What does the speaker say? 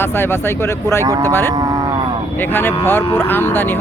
বাছাই বাছাই করে ক্রয় করতে পারেন। এখানে ভরপুর আমদানি।